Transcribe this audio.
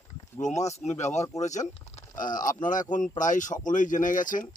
গ্রোমাস উনি ব্যবহার করেছেন। আপনারা এখন প্রায় সকলেই জেনে গেছেন।